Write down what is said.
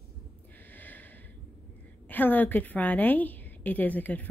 Hello, Good Friday. It is a Good